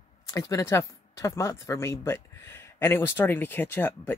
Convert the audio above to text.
It's been a tough, tough month for me, and it was starting to catch up. But